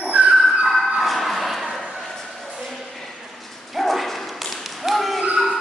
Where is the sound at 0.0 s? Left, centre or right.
Right.